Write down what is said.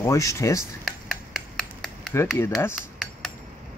Geräuschtest. Hört ihr das?